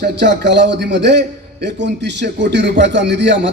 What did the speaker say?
कालावधीमध्ये 2900 कोटी रुपयाचा निधी या.